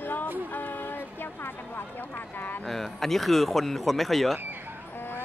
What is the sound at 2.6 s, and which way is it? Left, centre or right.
Speech, centre.